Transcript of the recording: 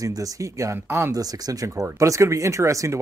This heat gun on this extension cord. But it's going to be interesting to